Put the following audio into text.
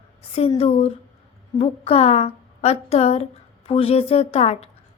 सिंदूर, बुक्का, अत्तर, पूजेचे ताट.